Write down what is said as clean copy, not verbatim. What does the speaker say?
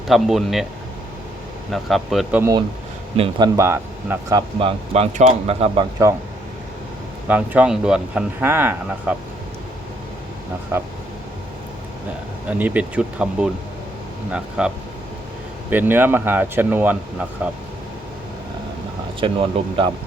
ทำบุญเนี่ย นะครับ เปิดประมูล 1,000 บาทนะครับ บางช่องนะครับ บางช่องด่วน1,500นะครับ เนี่ยอันนี้เป็นชุดทำบุญ นะครับ เป็นเนื้อมหาชนวนนะครับ มหาชนวนลมดำ